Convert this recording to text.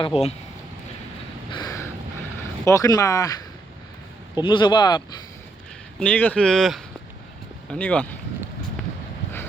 ครับผม พอขึ้นมา ผมรู้สึกว่า นี่ก็คือ อันนี้ก่อน